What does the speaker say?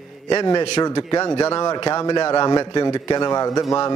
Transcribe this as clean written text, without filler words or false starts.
En meşhur dükkan Canavar Kamil Ağa rahmetlinin dükkanı vardı.